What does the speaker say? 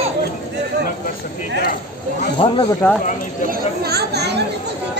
न कर सकेगा। भर ले बेटा। जब तक।